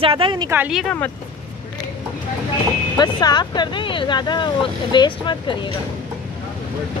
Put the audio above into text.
ज़्यादा निकालिएगा मत, बस साफ़ कर दें, ज़्यादा वेस्ट मत करिएगा।